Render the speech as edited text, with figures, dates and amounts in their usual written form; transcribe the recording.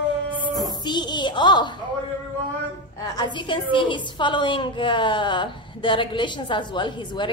CEO. How are you, everyone? As you can see, he's following the regulations as well. He's wearing